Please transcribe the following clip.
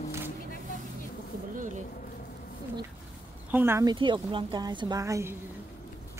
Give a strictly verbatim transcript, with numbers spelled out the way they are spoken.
ห้องน้ำมีที่ออกกำลังกายสบาย